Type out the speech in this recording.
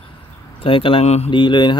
ไซส์กำลังดีเลยนะค